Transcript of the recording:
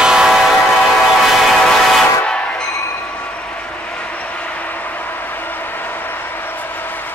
(no speech)